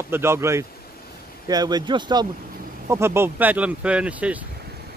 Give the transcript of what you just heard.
The dog lead. Yeah, we're just up above Bedlam Furnaces.